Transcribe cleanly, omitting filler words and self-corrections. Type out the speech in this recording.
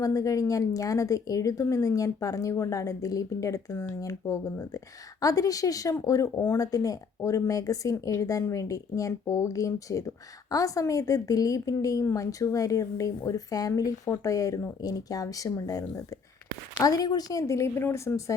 വന്നു കഴിഞ്ഞാൽ ഞാനത് എഴുതുമെന്ന് ഞാൻ പറഞ്ഞുകൊണ്ടാണ് ദിലീപിന്റെ അടുത്ത് നിന്ന് ഞാൻ പോകുന്നത്. അതിനുശേഷം ഒരു ഓണത്തിന് ഒരു മാഗസിൻ എഴുതാൻ വേണ്ടി ഞാൻ പോവുകയും ചെയ്തു. ആ സമയത്ത് ദിലീപിന്റെയും മഞ്ജു വാര്യറിന്റെയും ഒരു ഫാമിലി ഫോട്ടോയായിരുന്നു എനിക്ക് ആവശ്യമുണ്ടായിരുന്നത്. അതിനെക്കുറിച്ച് ഞാൻ ദിലീപിനോട് സംസാരിച്ചു.